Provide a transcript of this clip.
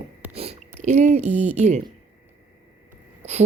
1, 2, 1. 9.